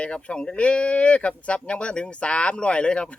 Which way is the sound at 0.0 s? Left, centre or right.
Centre.